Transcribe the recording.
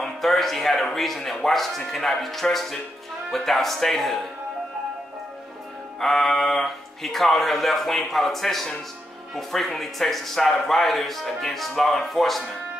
On Thursday had a reason that Washington cannot be trusted without statehood. He called her left-wing politicians who frequently takes the side of rioters against law enforcement.